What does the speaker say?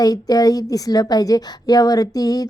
साहित्यही दिसलं पाहिजे. यावरती.